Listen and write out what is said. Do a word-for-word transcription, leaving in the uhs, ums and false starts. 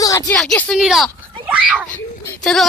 같이 낚겠습니다. 저도.